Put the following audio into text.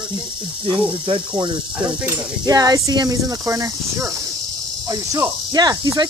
He's in the dead corner. I don't think he can. Yeah, I see him. He's in the corner. Sure. Are you sure? Yeah, he's right.